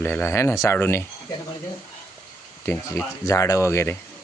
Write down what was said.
आहे ना साडूने त्यांची झाडं वगैरे.